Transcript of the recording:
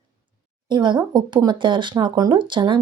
ಇವಾಗ ಉಪ್ಪು ಮತ್ತು ಅರಿಶಿನ ಹಾಕ್ಕೊಂಡು ಚೆನ್ನಾಗಿ.